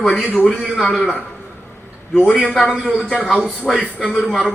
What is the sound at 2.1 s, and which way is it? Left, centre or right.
Speech, left.